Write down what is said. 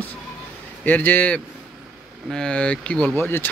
এর যে মানে কি বলবো যে।